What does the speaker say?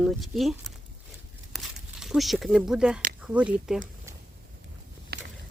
І кущик не буде хворіти.